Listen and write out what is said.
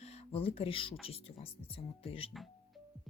Велика рішучість у вас на цьому тижні.